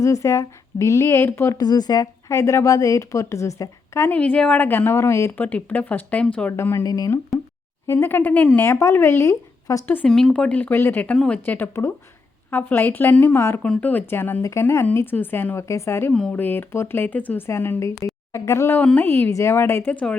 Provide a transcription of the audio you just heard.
చూసా, ఢిల్లీ ఎయిర్పోర్ట్ చూసా, హైదరాబాద్ ఎయిర్పోర్ట్ చూసా. కానీ విజయవాడ గన్నవరం ఎయిర్పోర్ట్ ఇప్పుడే ఫస్ట్ టైం చూడడం అండి నేను. ఎందుకంటే నేను నేపాల్ వెళ్ళి ఫస్ట్ స్విమ్మింగ్ పోటీలకు వెళ్ళి రిటర్న్ వచ్చేటప్పుడు ఆ ఫ్లైట్లన్నీ మారుకుంటూ వచ్చాను. అందుకనే అన్నీ చూశాను. ఒకేసారి 3 ఎయిర్పోర్ట్లు అయితే చూశానండి. దగ్గరలో ఉన్న ఈ విజయవాడ అయితే.